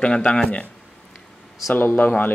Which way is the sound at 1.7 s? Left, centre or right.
Left.